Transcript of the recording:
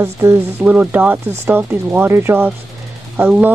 Has these little dots and stuff, these water drops. I love.